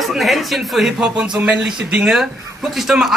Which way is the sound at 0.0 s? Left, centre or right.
Centre.